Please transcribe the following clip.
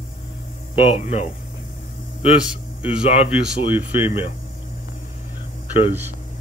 Well, no. This is obviously a female, because